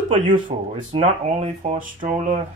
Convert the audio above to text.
Super useful. It's not only for stroller.